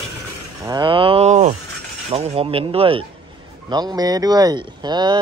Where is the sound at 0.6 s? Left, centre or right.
Centre.